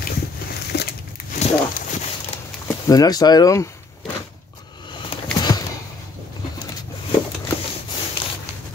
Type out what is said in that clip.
The next item.